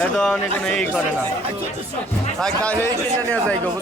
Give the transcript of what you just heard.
এটা অনেক কোনো এই করে না, খাই খাই এই কিনে নিয়ে যাই গো।